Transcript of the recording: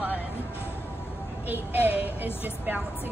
8A is just balancing.